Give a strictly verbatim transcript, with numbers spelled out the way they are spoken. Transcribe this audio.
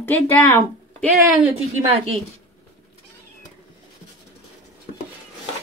Get down. Get down, you cheeky monkey.